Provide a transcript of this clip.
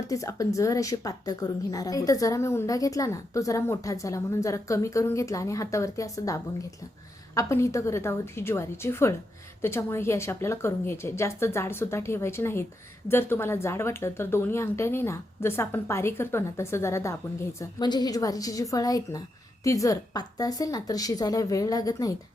तीच आपण जर अशी पातळ करून घेणार आहोत. इथं जरा मी उंडा घेतला ना, तो जरा मोठाच झाला म्हणून जरा कमी करून घेतला आणि हातावरती असं दाबून घेतलं. आपण इथं करत आहोत ही ज्वारीची फळं, त्याच्यामुळे ही अशी आपल्याला करून घ्यायची. जास्त जाडसुद्धा ठेवायचे नाहीत. जर तुम्हाला जाड वाटलं तर दोन्ही अंगठ्याने ना जसं आपण पारी करतो ना तसं जरा दाबून घ्यायचं. म्हणजे ही ज्वारीची जी फळं आहेत ना ती जर पातळ असेल ना तर शिजायला वेळ लागत नाहीत.